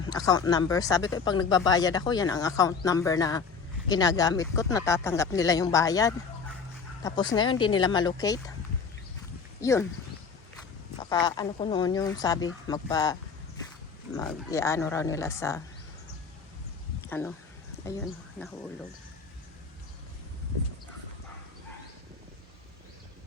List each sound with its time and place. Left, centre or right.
0.1 s speech: centre
9.6 s speech: centre
11.0 s speech: centre
14.2 s speech: centre
17.0 s a sound: centre
18.4 s speech: centre